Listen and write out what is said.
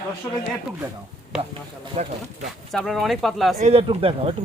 দর্শক, এই যে একটু দেখাও, দেখাও। চামড়াটা অনেক পাতলা আছে। এই যে একটু দেখাও, একটু।